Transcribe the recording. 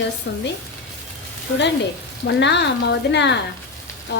చేస్తుంది చూడండి. మొన్న మా వదిన.